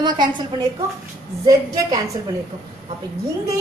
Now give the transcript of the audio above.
Cancel பண்ணியிருக்கோம்? ஜெட்டை cancel பண்ணியிருக்கோம். அப்போ இங்கேயும்.